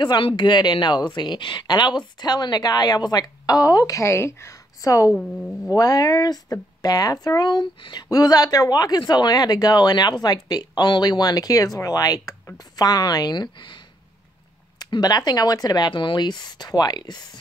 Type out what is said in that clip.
Because I'm good and nosy. And I was telling the guy, I was like, oh, okay. So where's the bathroom? We was out there walking so long I had to go. And I was like the only one. The kids were like, fine. But I think I went to the bathroom at least twice.